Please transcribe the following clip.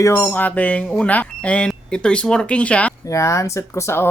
Yung ating una. And ito is working siya. Yan, set ko sa